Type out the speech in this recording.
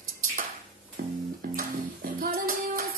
And part of me wants.